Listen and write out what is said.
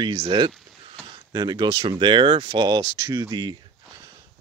Freeze it. Then it goes from there, falls to the